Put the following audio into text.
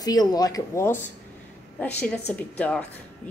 Feel like it was. Actually, that's a bit dark.